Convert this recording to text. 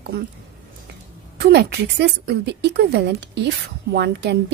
Two matrices will be equivalent if one can be